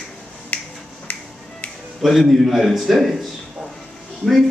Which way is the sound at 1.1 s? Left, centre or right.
Left.